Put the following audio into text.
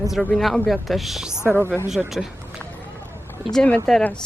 Zrobi na obiad też serowe rzeczy. Idziemy teraz.